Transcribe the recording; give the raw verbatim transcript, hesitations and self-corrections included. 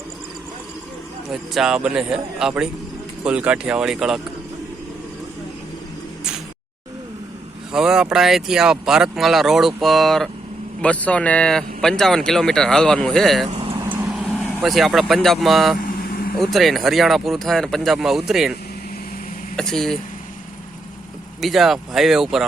હવે ચા બને છે આપણી ફૂલ કાઠિયાવાડી કડક. હવે આપણે અહીંથી આ ભારતમાલા રોડ ઉપર બસો ને પંચાવન કિલોમીટર હાલવાનું છે. પછી આપણે પંજાબમાં ઉતરીને, હરિયાણા પૂરું થાય ને પંજાબમાં ઉતરીને પછી બીજા હાઈવે ઉપર.